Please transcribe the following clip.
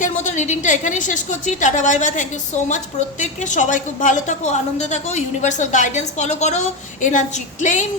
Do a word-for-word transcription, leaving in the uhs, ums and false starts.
এর মতো রিডিংটা এখানেই শেষ করছি। Tata, bye bye, thank you so much প্রত্যেককে। সবাই খুব ভালো থাকো, আনন্দে থাকো, universal guidance follow করো, এনার্জি ক্লেম।